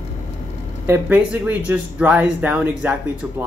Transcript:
It basically just dries down exactly to blonde.